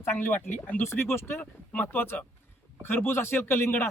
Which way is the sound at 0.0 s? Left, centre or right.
Left.